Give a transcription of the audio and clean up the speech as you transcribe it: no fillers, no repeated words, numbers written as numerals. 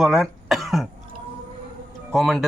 বলেন কমেন্টে।